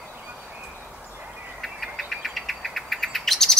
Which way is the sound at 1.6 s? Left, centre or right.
Centre.